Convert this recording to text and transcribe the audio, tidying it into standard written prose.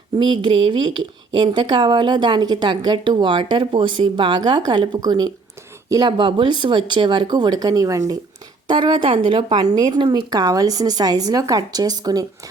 మీ గ్రేవీకి ఎంత కావాలో దానికి తగ్గట్టు వాటర్ పోసి బాగా కలుపుకుని ఇలా బబుల్స్ వచ్చే వరకు ఉడకనివ్వండి. తర్వాత అందులో పన్నీర్ను మీకు కావలసిన సైజులో కట్ చేసుకుని.